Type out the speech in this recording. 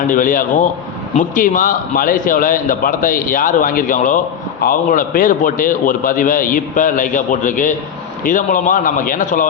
வெளியாகும். முக்கியமாக மலேசியாவில் இந்த படத்தை யார் வாங்கியிருக்காங்களோ அவங்களோட பேர் போட்டு ஒரு பதிவை இப்போ லைக்காக போட்டிருக்கு. இதன் மூலமாக நமக்கு என்ன சொல்ல